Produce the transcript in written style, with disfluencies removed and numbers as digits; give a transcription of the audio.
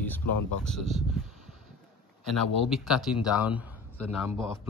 These plant boxes, and I will be cutting down the number of